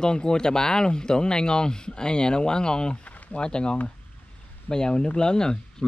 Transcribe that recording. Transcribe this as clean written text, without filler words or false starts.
Con cua chà bá luôn, tưởng nay ngon, ai nhà nó quá ngon luôn, quá trời ngon rồi. Bây giờ mình nước lớn rồi.